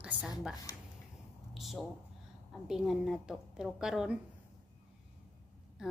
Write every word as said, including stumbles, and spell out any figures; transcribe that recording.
Kasaba. So ampingan nato. Pero karon.